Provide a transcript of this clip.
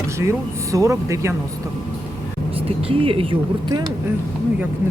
Жиру 40,90. Ось такі йогурти, ну як не